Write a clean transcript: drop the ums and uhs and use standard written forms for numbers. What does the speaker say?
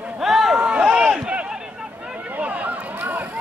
Hey!